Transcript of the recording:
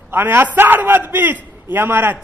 અને અષાઢ વદ બીજ એ અમારા.